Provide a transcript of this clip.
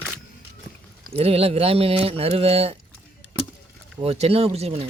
வெறும் எல்லாம் விராமீன், நறுவை, ஒரு சென்னை ஒன்று பிடிச்சிருப்பேனே.